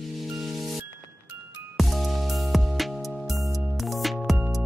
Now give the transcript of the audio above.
(no speech)